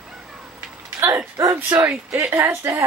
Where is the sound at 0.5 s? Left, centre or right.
Right.